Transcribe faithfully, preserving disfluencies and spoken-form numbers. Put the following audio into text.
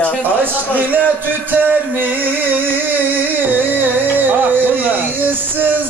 Aşk ile tüter mi? Ah, Issız.